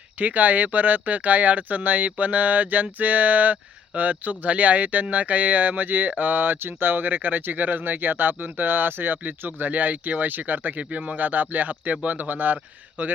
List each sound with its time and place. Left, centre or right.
0.2 s speech: right